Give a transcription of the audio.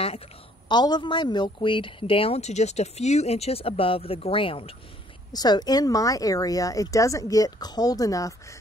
All of my milkweed down to just a few inches above the ground. So in my area, it doesn't get cold enough.